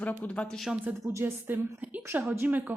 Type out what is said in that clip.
W roku 2020 i przechodzimy,